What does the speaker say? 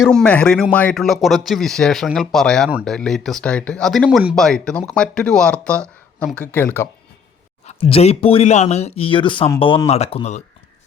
മെഹ്റിനുമായിട്ടുള്ള കുറച്ച് വിശേഷങ്ങൾ പറയാനുണ്ട് ലേറ്റസ്റ്റ് ആയിട്ട്. അതിനു മുൻപായിട്ട് നമുക്ക് മറ്റൊരു വാർത്ത നമുക്ക് കേൾക്കാം. ജയ്പൂരിലാണ് ഈ ഒരു സംഭവം നടക്കുന്നത്.